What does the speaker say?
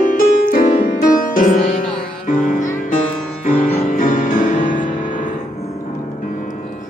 Sayonara.